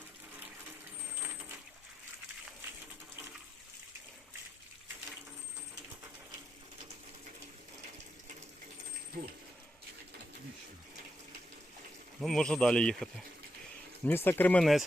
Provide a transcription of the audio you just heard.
Ну, можна далі їхати. Місто Кременець.